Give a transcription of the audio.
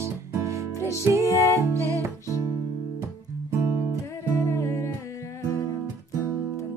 Prežiješ.